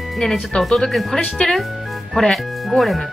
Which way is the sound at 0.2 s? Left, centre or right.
Centre.